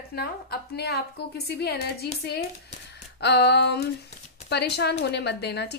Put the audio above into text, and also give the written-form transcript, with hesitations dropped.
रखना, अपने आप को किसी भी एनर्जी से परेशान होने मत देना, ठीक।